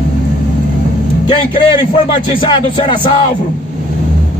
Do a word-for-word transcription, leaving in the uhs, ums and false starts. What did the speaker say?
Quem crer e for batizado será salvo.